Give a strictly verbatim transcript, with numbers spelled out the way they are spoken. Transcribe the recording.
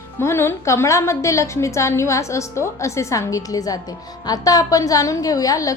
म्हणून कमळामध्ये लक्ष्मीचा निवास असतो असे सांगितले जाते. आता आपण जाणून घेऊया.